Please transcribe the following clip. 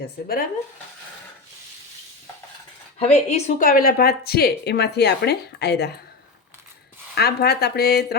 જશે, બરાબર? હવે એ સુકાવેલા ભાત છે એમાંથી આપણે આયરા આ ભાત આપણે.